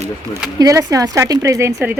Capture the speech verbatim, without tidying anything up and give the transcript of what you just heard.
ಇದೆಲ್ಲ starting price ಏನು sir ಇದು?